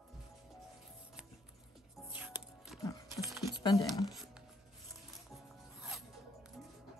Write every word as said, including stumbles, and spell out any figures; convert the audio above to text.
Oh, just keeps bending.